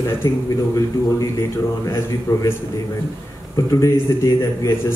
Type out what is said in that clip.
I think we'll do only later on as we progress with the event. But today is the day that we are just